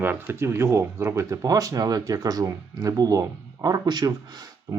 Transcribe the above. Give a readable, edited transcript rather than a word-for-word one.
Хотів його зробити погашення, але, як я кажу, не було аркушів, тому.